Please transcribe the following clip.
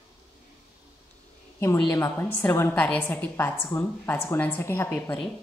हे मूल्यमापन श्रवण कार्यासाठी 5 गुण, 5 गुणांसाठी हा पेपर आहे.